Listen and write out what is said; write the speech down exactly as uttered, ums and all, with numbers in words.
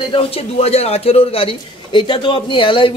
এটা হচ্ছে দু হাজার আঠেরোর গাড়ি। এটা তো আপনি অ্যালয়।